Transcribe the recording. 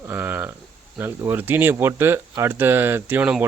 ஒரு தீனியை போட்டு அடுத்த தீவனம்.